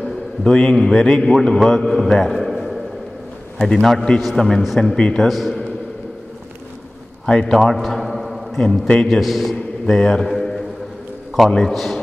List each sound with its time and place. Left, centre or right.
0.0 s a man's voice: centre
4.9 s a man's voice: centre
5.3 s a man's voice: centre
7.2 s a man's voice: centre
7.5 s a sound: centre
8.5 s a man's voice: centre
9.2 s a man's voice: centre
9.8 s a man's voice: centre
10.2 s a sound: centre
11.4 s a man's voice: centre